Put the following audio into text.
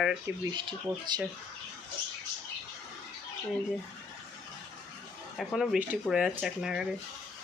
আর কি বৃষ্টি পড়ছে, এই যে এখনো বৃষ্টি পড়ে যাচ্ছে এক নাগাড়ে।